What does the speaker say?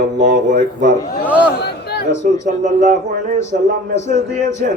আল্লাহু আকবার। রাসূল সাল্লাল্লাহু আলাইহি সাল্লাম মেসেজ দিয়েছেন।